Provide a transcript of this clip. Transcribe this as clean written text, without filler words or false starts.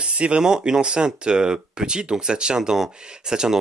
C'est vraiment une enceinte petite, donc ça tient dans